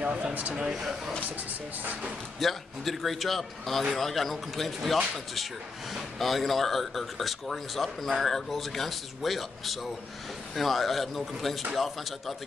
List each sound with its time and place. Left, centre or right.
0.0 s speech: right
0.6 s speech: centre
2.4 s speech: centre